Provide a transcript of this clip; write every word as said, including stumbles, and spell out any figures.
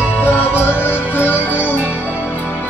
Kita bertemu.